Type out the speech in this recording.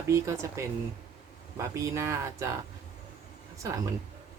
บี้ก็จะเป็น บาร์บี้น่าจะ ลักษณะเหมือน